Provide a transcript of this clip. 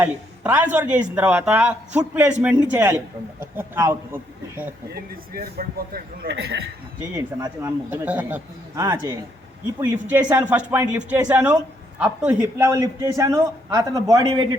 Transfer చేసిన తర్వాత foot ప్లేస్మెంట్ని చేయాలి. ఓకే ఓకే, చేయండి సార్, నా ముగ్ధమే చేయండి. చేయండి. ఇప్పుడు లిఫ్ట్ చేశాను, first point lift చేశాను, up to hip level lift చేశాను. ఆ తర్వాత బాడీ వెయిట్ని.